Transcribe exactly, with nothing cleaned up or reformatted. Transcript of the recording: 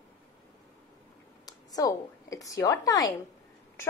So, it's your time.